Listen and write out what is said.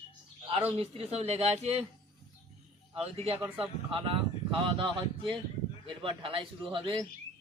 আরও মিস্ত্রি সব লেগে আছে। আর ওইদিকে এখন সব খাওয়া দাওয়া হচ্ছে, এরপর ঢালাই শুরু হবে।